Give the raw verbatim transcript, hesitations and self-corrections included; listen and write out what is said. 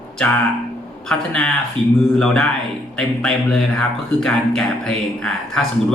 จะ พัฒนาฝีมือเราได้เต็มๆเลยนะครับ ก็คือการแกะเพลงอ่าถ้าสมมติ